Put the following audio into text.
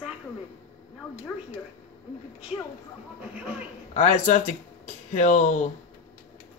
Sacrament. Now you're here, and you could kill Grandpa Kind. Alright, so I have to kill.